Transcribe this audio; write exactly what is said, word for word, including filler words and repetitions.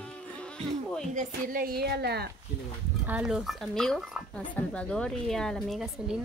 Uy, decirle ahí a la a los amigos, a Salvador y a la amiga Celina.